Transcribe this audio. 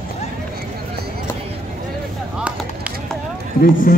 3.